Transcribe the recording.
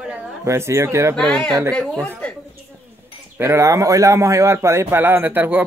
Pues sí, yo quiero preguntarle cosas. Pero hoy la vamos a llevar para ir para el lado donde está el juego.